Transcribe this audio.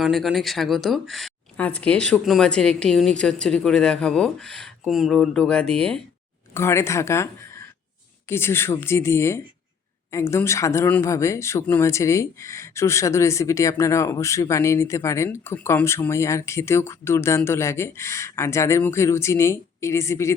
অনেক অনেক স্বাগত। আজকে শুকনো মাছের একটি ইউনিক চচ্চড়ি করে দেখাবো কুমড়োর ডোগা দিয়ে। ঘরে থাকা কিছু সবজি দিয়ে একদম সাধারণভাবে শুকনো মাছের এই সুস্বাদু রেসিপিটি আপনারা অবশ্যই বানিয়ে নিতে পারেন খুব কম সময়ে, আর খেতেও খুব দুর্দান্ত লাগে। আর যাদের মুখে রুচি নেই এই রেসিপিটি।